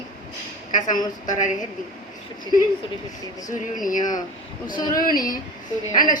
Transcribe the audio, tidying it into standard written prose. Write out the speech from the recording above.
কাঁচামরিচ তরহারি হেদ্দি। ছুরি উনি, ও, ছুরি উনি। আনা।